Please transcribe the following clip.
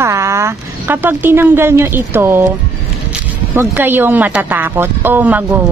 Kapag tinanggal nyo ito, huwag kayong matatakot o mag